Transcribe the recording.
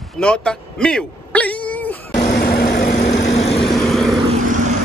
Nota 1000. Plim!